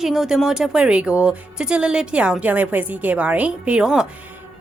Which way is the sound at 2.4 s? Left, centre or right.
Right.